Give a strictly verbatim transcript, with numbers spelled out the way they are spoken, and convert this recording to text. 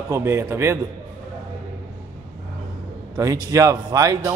Colmeia, tá vendo? Então a gente já vai dar